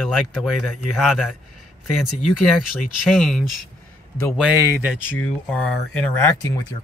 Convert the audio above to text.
Like the way that you have that fancy, you can actually change the way that you are interacting with your